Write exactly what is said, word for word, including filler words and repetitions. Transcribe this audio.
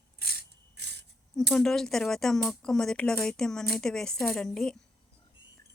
కొన్ని రోజుల తర్వాత మొక్క మొదట్లో అయితే మన్నైతే వేస్తాడండి.